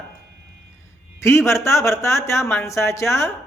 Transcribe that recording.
Fee भरता भरता त्या माणसाच्या.